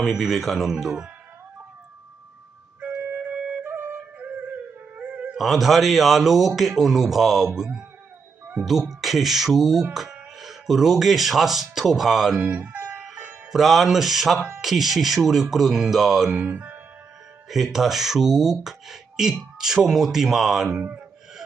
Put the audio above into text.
বিবেকানন্দ। আঁধারে আলোক অনুভব, দুঃখে সুখ, রোগে স্বাস্থ্যভান, প্রাণ সাক্ষী শিশুর ক্রন্দন, হেথা সুখ ইচ্ছমতিমান।